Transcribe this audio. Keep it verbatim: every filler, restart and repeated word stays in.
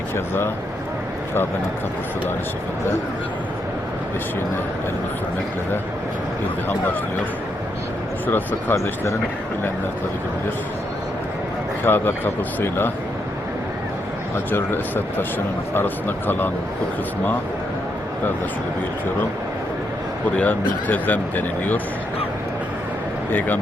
Keza Kabe'nin kapısı da aynı şekilde eşiğine elini sürmekle de izdiham başlıyor. Şurası kardeşlerim, bilenler tabii ki bilir. Kabe kapısıyla Hacer-ü Esved taşının arasında kalan bu kısma, biraz da şöyle büyütüyorum. Buraya mültezem deniliyor. Peygamber